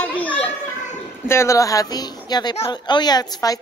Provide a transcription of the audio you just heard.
They're a little heavy. Yeah, they probably, oh yeah, it's 5.